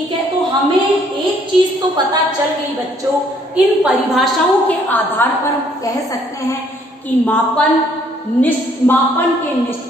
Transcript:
ठीक है, तो हमें एक चीज तो पता चल गई बच्चों, इन परिभाषाओं के आधार पर हम कह सकते हैं कि मापन के।